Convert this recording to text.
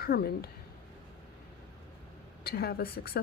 Determined to have a successful.